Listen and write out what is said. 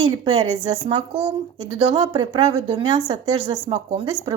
Сіль, перець за смаком і додала приправи до м'яса теж за смаком, десь.